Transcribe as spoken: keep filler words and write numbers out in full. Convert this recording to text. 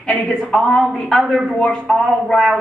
And he gets all the other dwarfs all riled.